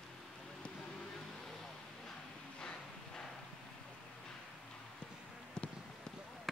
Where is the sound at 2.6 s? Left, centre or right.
Centre.